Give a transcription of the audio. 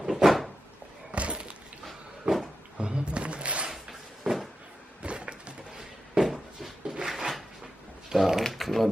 Так, на.